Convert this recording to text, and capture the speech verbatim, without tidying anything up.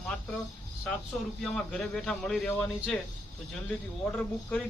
માત્ર સાતસો રૂપિયામાં ઘરે બેઠા મળી રહેવાની છે. તો જલ્દીથી ઓર્ડર બુક કરી.